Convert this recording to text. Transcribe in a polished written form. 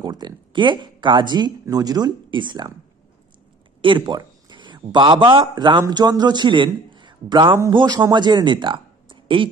করতেন। কে? কাজী নজরুল ইসলাম। এরপর বাবা রামচন্দ্র ছিলেন ব্রাহ্ম সমাজের নেতা। এই